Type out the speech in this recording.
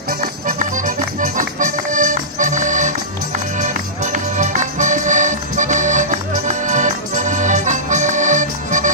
(no speech)